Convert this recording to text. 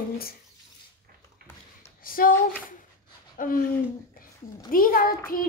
So these are the three.